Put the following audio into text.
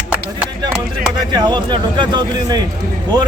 कधी त्यांच्या मंत्रिपदाची हवा तुझ्या डोक्यात जाऊ दिली नाही. गोर.